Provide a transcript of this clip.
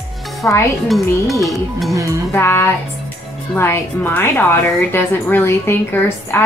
Frightened me that like my daughter doesn't really think, or